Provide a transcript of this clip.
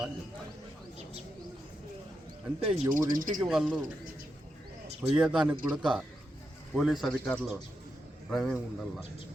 అని చెప్తాను. అంటే ఎవరింటికి వాళ్ళు పోయేదానికి కూడా పోలీస్ అధికారులు ప్రమేయం ఉండాల.